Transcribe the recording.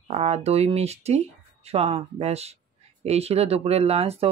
আর দই মিষ্টি, ব্যাস এই ছিল দুপুরের লাঞ্চ। তো।